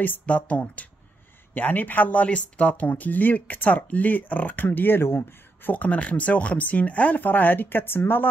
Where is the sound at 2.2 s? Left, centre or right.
Left.